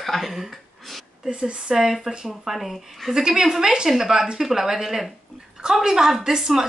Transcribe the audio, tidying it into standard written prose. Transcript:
Crying. This is so freaking funny. Does it give me information about these people, like where they live? I can't believe I have this much.